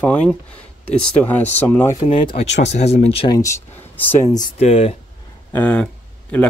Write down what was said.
Fine. It still has some life in it. I trust it hasn't been changed since the 11.